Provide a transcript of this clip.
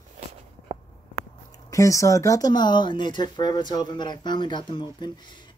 Okay, so I got them out and they took forever to open, but I finally got them open.